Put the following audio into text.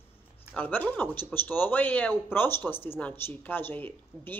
Ali vrlo moguće, pošto ovo je u prošlosti, znači, kaže, bio.